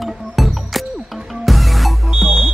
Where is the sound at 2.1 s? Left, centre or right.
Centre.